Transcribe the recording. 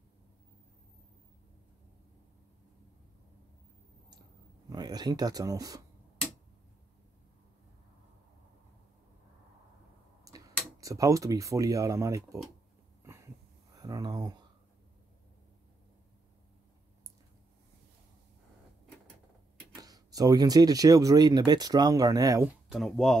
Right, I think that's enough. It's supposed to be fully automatic, but I don't know. So we can see the tube's reading a bit stronger now than it was.